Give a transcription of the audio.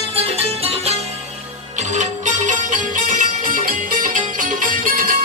(no speech)